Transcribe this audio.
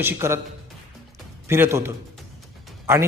करत फिरत होतं. आणि.